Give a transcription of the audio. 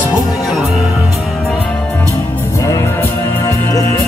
Moving around.